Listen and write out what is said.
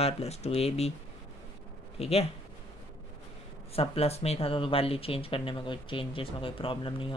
Plus 2ab, ठीक है। सब प्लस में ही था तो वैल्यू चेंज करने में कोई चेंजेस में कोई प्रॉब्लम नहीं।